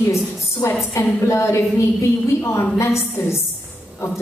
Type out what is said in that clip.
Sweat and blood if need be. We are masters of the